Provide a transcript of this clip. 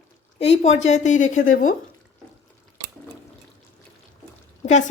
এই পর্যায়েতেই রেখে দেব। গ্যাসের।